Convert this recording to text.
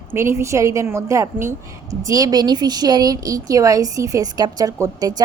বেনিফিশিয়ারিদের মধ্যে আপনি যে বেনিফিশিয়ারির eKYC face capture করতে চান।